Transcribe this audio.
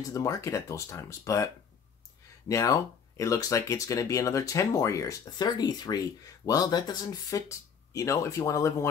Into the market at those times. But now it looks like it's going to be another 10 more years, 33. Well, that doesn't fit, you know, if you want to live in one.